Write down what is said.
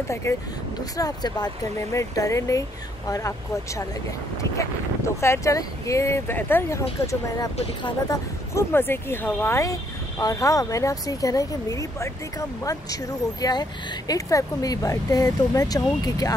ताकि दूसरा आपसे बात करने में डरे नहीं और आपको अच्छा लगे, ठीक है। तो खैर चलें, ये वेदर यहाँ का जो मैंने आपको दिखाना था, खूब मज़े की हवाएं। और हाँ, मैंने आपसे ये कहना है कि मेरी बर्थडे का मंथ शुरू हो गया है, 8 फ़ेब को मेरी बर्थडे है। तो मैं चाहूँगी कि